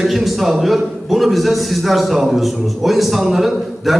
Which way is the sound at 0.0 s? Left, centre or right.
Centre.